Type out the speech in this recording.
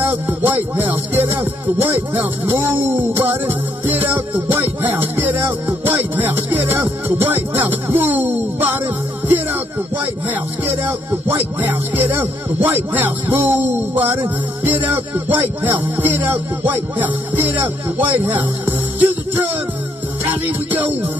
Out the White House, get out the White House, move, Biden. Get out the White House, get out the White House, get out the White House, move, Biden. Get out the White House, get out the White House, get out the White House, move, Biden. Get out the White House, get out the White House, get out the White House. To the truck, out here we go.